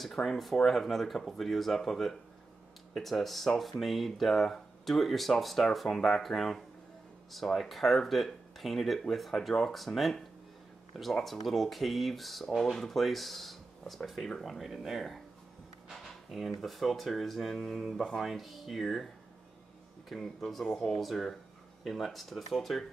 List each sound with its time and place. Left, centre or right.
0.0 s speech: centre
11.2 s speech: centre
20.1 s speech: centre